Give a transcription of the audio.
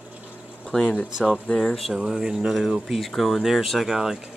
Planted itself there, so I got another little piece growing there. So I got like